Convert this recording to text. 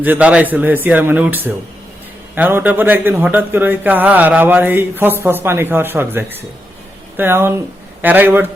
যে দাঁড়াইছিল সে চেয়ারম্যানে উঠছেও। এখন ওটার পরে একদিন হঠাৎ করে ওই কাহার আবার এই ফসফস পানি খাওয়ার শখ জাগছে। তো এখন এর আগেবার।